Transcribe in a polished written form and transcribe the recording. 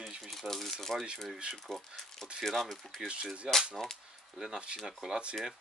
Mieliśmy się teraz rysowaliśmy i szybko otwieramy, póki jeszcze jest jasno. Lena wcina kolację.